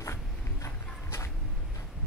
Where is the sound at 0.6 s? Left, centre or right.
Left.